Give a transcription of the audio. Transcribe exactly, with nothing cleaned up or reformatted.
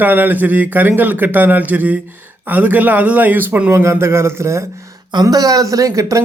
ஆனாலும் சரி, கருங்கல் கட்டானாலும் சரி, அதுக்கெல்லாம் அதுதான் யூஸ் பண்ணுவாங்க அந்த காலத்தில். அந்த காலத்துலேயும் கட்டடங்கள்.